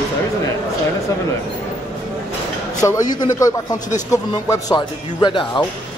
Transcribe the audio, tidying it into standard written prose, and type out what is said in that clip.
Isn't it? So let's have a look. So are you going to go back onto this government website that you read out?